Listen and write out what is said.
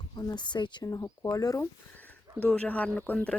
Насиченого кольору. Дуже гарно контрастує.